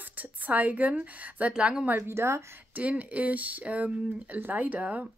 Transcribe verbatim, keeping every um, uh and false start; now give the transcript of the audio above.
Zeigen, seit langem mal wieder, den ich ähm, leider